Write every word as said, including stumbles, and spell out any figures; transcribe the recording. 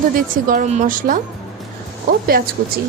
দিচ্ছি গরম মশলা ও পেঁয়াজ কুচি।